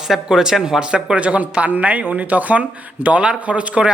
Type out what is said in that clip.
WhatsApp করেছেন, WhatsApp করে যখন পান নাই উনি তখন ডলার খরচ করে।